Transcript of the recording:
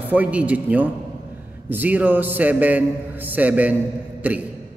4 digit nyo, 0773.